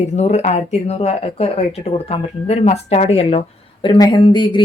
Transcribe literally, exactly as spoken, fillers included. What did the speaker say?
ഇരുന്നൂറ് ആയിരത്തി ഇരുന്നൂറ് ഒക്കെ റേറ്റ് ഇട്ട് കൊടുക്കാൻ പറ്റും. ഇതൊരു മസ്റ്റാർഡ് യെല്ലോ, ഒരു മെഹന്തി ഗ്രീൻ.